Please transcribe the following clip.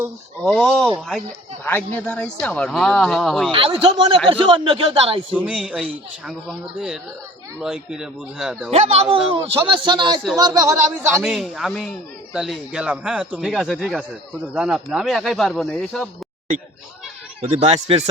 ও ভাগ্নে দাঁড়াইছে আমার বিরুদ্ধে। হ্যাঁ, হ্যাঁ, ওই আমি তো মনে করছি অন্য কেউ দাঁড়াইছে। তুমি ওই সাঙ্গ পাঙ্গদের লয় করে বুঝা দাও। হে মামু, সমস্যা নাই, তোমার ব্যাপারে আমি জানি। আমি তাহলে গেলাম। হ্যাঁ তুমি ঠিক আছে, ঠিক আছে হুজুর, যান আপনি, আমি একাই পারবো না এইসব। যদি বাইশ পের।